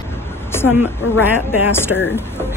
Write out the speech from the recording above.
Some rat bastard.